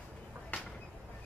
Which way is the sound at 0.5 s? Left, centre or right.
Left.